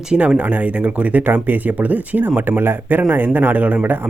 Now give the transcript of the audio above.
சீனாவின் அணு ஆயுதங்கள் குறித்து ட்ரம்ப் பேசிய பொழுது, சீனா மட்டுமல்ல பிற எந்த நாடுகளுடன் விட